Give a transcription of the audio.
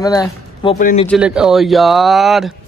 है वो अपने नीचे लेकर। ओ यार।